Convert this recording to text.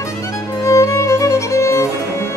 (no speech)